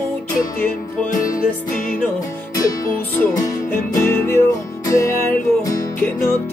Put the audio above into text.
Mucho tiempo el destino te puso en medio de algo que no.